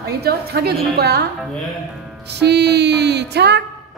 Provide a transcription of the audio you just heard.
알겠죠? 자게 누를 거야. 네. 시작!